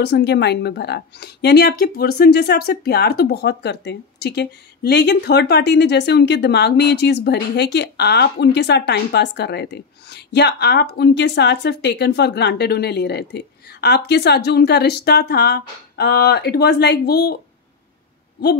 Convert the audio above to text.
Person के mind में भरा है। यानी आपके पर्सन जैसे आपसे प्यार तो बहुत करते हैं, ठीक है, लेकिन थर्ड पार्टी ने जैसे उनके दिमाग में ये चीज़ भरी है कि आप उनके साथ टाइम पास कर रहे थे या आप उनके साथ सिर्फ taken for granted उन्हें ले रहे थे। आपके साथ जो उनका रिश्ता था, it was like वो।